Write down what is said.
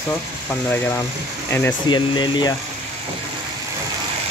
115 ग्राम NaCl ले लिया।